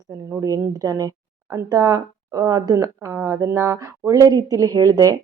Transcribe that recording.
ನೋಡು ಹೆಂಗಿದ್ದಾನೆ ಅಂತ ಅದನ್ನು ಒಳ್ಳೆಯ ರೀತೀಲಿ ಹೇಳಿದೆ.